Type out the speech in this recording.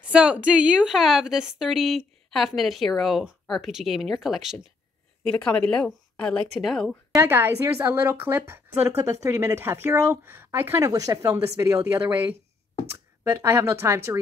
So do you have this 30 Half-Minute Hero RPG game in your collection? Leave a comment below. I'd like to know. Yeah, guys, here's a little clip of 30-Minute Half Hero. I kind of wish I filmed this video the other way, but I have no time to